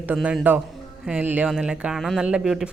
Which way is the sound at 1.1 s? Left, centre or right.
Centre.